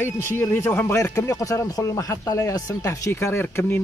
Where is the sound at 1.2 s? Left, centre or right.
Left.